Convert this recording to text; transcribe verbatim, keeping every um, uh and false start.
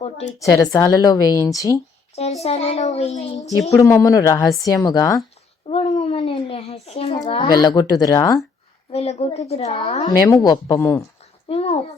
కొట్టించి చెరసాలలో వేయించి చెరసాలలో వేయించి ఇప్పుడు మమ్మను రహస్యముగా ఇప్పుడు మమ్మల్ని రహస్యముగా వెళ్ళగొట్టుదురా? వెలగొట్టుదురా? మేము ఒప్పము. మేము.